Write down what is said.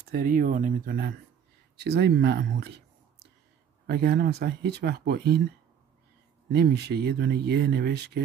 دفتری و نمی‌دونم چیزهای معمولی، وگرنه مثلا هیچ وقت با این نمی‌شه یه دونه یه نوشت که.